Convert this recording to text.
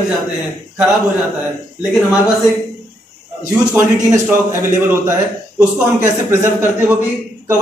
जाते हैं, खराब हो जाता है, लेकिन हमारे पास एक ह्यूज क्वांटिटी में स्टॉक अवेलेबल होता है, उसको हम कैसे प्रिजर्व करते हैं वो भी।